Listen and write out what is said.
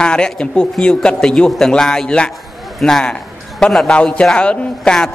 រៈចំពោះភ្ញៀវកិត្តិយសទាំងឡាយលៈណា។ ប៉ុន្តែដោយច្រើនការ